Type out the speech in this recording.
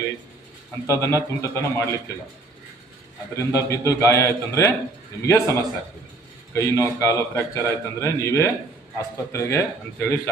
ಅಂಥದನ್ನು ತುಂಟತನ ಮಾಡಲಿಕ್ಕಿಲ್ಲ. ಅದರಿಂದ ಬಿದ್ದು ಗಾಯ ಆಯ್ತಂದ್ರೆ ನಿಮಗೆ ಸಮಸ್ಯೆ ಆಗ್ತದೆ. ಕೈನೋ ಕಾಲು ಫ್ರ್ಯಾಕ್ಚರ್ ಆಯ್ತಂದ್ರೆ ನೀವೇ ಆಸ್ಪತ್ರೆಗೆ ಅಂತೇಳಿ.